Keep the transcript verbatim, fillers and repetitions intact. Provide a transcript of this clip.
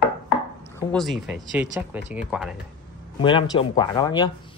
Không có gì phải chê trách về trên cái quả này. mười lăm triệu một quả các bác nhé.